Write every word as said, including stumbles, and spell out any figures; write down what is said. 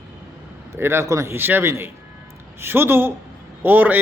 এটার কোনো হিসাবই নেই। শুধু ওর।